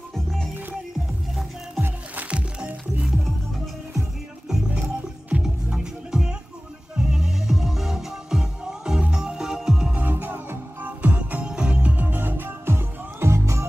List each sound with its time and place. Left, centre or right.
0.1 s music: centre
1.8 s music: centre
9.9 s music: right